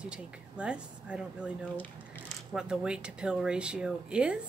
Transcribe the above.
You take less. I don't really know what the weight to pill ratio is.